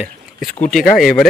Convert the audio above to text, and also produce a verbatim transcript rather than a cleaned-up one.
Scooty का average.